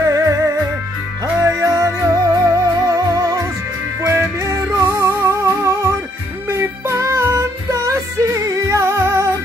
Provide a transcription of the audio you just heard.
Ay, adiós, fue mi error, mi fantasía.